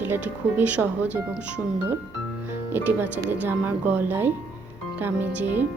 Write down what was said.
সেলাইটি খুবই সহজ এবং সুন্দর। এটি বাচ্চাদের জামার গলায়, কামিজে।